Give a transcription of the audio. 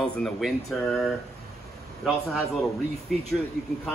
In the winter. It also has a little reef feature that you can kind